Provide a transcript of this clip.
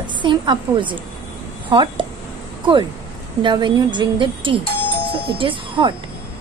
Same opposite. Hot, cold. Now when you drink the tea, so it is hot.